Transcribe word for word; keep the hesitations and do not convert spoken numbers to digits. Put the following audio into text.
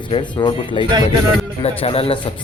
Friends, ನೋಡ್ಬಿಟ್ಟು like ಮಾಡಿ, ನನ್ನ ಚಾನಲ್ನ.